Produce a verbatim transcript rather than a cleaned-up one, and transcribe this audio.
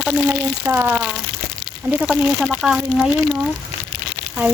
Kami ngayon sa andito kami ngayon sa Makahoy ngayon, no.